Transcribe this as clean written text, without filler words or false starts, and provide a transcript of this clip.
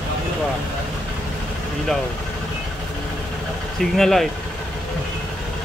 Ito pa. Ilaw. Signal light.